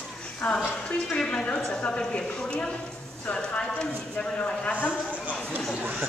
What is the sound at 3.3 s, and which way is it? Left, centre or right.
Clip-clop, centre.